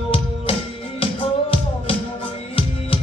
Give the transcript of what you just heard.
Holy, holy.